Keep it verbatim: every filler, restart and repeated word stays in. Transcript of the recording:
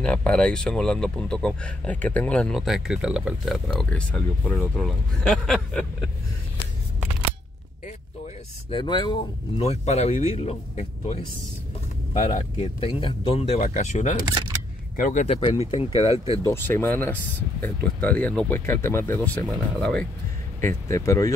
Paraíso en Orlando punto com. Ah, es que tengo las notas escritas en la parte de atrás, ok, salió por el otro lado. Esto es, de nuevo, no es para vivirlo, esto es para que tengas donde vacacionar. Creo que te permiten quedarte dos semanas en tu estadía, no puedes quedarte más de dos semanas a la vez, este, pero ellos